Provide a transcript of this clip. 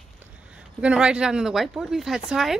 We're going to write it down on the whiteboard. We've had time.